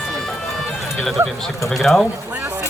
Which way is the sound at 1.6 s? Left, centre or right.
Centre.